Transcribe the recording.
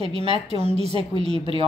Vi mette un disequilibrio.